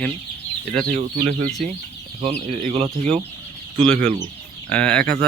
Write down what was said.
এটা থেকে তুলে ফেলছি, এখন এগুলো থেকেও তুলে ফেলবো। 1000।